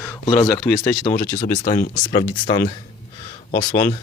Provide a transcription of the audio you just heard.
Od razu jak tu jesteście, to możecie sobie sprawdzić stan osłon.